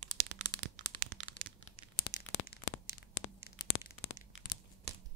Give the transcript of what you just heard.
(no speech)